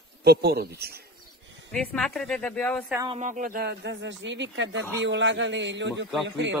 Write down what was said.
Pa porodično. Vi smatrate da bi ovo selo moglo da zaživi kada bi ulagali ljudi u poljoprivredu?